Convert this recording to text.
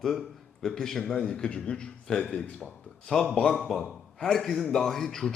Ve peşinden yıkıcı güç FTX battı. Sam Bankman herkesin dahi çocuk.